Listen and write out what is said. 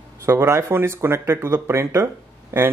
So our iPhone is connected to the printer and